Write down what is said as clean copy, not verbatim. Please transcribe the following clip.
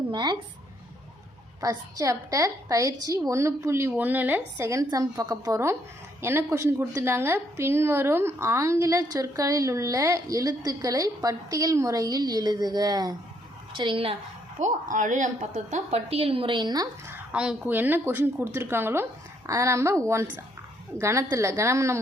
Maths first chapter பயிற்சி 1.1இல் second sum பார்க்க போகிறோம். என்ன கொஷின் கொடுத்துட்டாங்க? பின்வரும் ஆங்கில சொற்களில் உள்ள எழுத்துக்களை பட்டியல் முறையில் எழுதுக. சரிங்களா? இப்போது ஆல்ரெடி நம்ம பார்த்தது தான். பட்டியல் முறைன்னா அவங்க என்ன கொஷின் கொடுத்துருக்காங்களோ அதை நம்ம ஒன்ஸ் கணத்தில் கணம்.